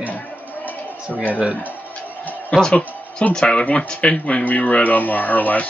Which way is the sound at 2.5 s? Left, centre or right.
Centre.